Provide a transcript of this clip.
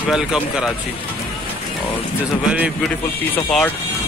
Welcome Karachi. और this a very beautiful piece of art.